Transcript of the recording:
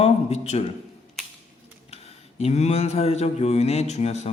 밑줄. 인문사회적 요인의 중요성.